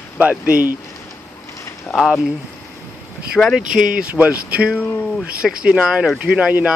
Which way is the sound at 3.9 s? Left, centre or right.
Centre.